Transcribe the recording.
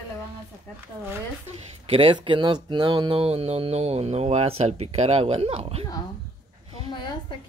Le van a sacar todo eso. ¿Crees que no va a salpicar agua? No. No, como ya hasta aquí.